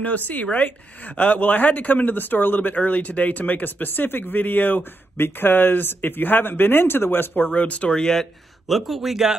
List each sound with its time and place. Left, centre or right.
0.0 s speech: left
5.1 s speech: left
7.5 s speech: left
7.9 s speech: centre
8.6 s speech: centre